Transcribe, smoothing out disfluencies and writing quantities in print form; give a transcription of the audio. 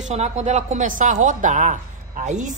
Quando ela começar a rodar. Aí